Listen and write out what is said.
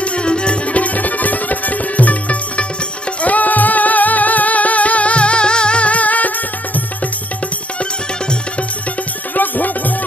Raghukul.